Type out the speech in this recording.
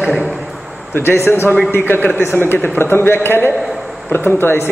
करेंगे। तो जयसेन स्वामी टीका करते समय कहते प्रथम व्याख्यान है, प्रथम तो ऐसी।